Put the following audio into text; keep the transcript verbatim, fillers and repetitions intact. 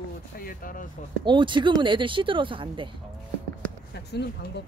차이에 따라서. 어, 지금은 애들 시들어서 안 돼. 아. 자, 주는 방법.